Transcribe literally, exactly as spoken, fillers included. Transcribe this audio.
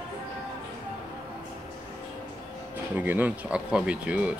여기는 아쿠아비즈.